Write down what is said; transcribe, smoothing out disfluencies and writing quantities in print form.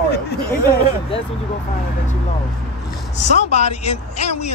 Exactly. That's when you gonna find out that you lost. Somebody and we.